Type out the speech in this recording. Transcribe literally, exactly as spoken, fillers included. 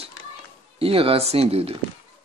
i racine de deux.